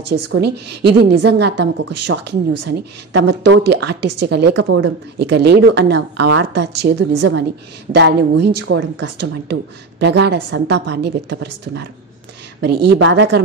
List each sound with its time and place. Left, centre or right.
0.0 s a woman's voice: right
1.9 s speech: right
3.3 s a woman's voice: right
12.6 s a woman's voice: right